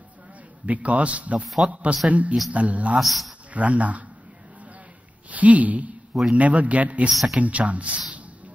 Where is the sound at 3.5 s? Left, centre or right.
Right.